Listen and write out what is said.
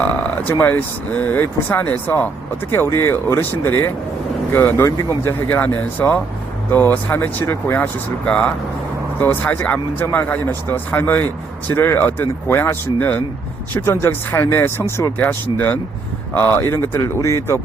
정말 여기 부산에서 어떻게 우리 어르신들이 그 노인빈곤 문제 해결하면서 또 삶의 질을 고양할 수 있을까, 또 사회적 안정망을 가지면서도 삶의 질을 어떤 고양할 수 있는 실존적 삶의 성숙을 꾀할 수 있는 이런 것들을 우리 또.